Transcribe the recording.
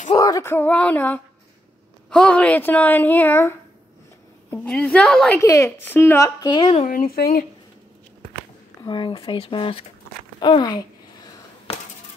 For the corona. Hopefully it's not in here. It's not like it snuck in or anything. I'm wearing a face mask. Alright.